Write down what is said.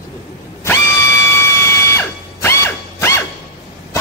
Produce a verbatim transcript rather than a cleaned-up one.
(no speech)